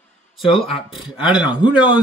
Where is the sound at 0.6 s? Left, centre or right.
Centre.